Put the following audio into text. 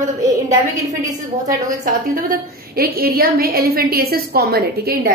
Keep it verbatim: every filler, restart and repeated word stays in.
मतलब endemic elephantiasis बहुत सारे लोग एक साथ ही होता है, मतलब एक एरिया में एलिफेंटियासिस कॉमन है, ठीक है।